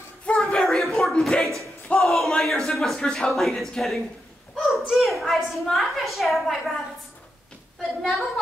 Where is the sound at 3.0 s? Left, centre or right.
Centre.